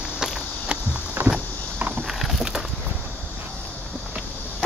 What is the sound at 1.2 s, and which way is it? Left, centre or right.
Vehicle, right.